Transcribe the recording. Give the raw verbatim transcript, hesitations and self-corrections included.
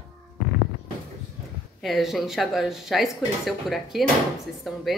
É, gente, agora já escureceu por aqui, né? Como vocês estão vendo.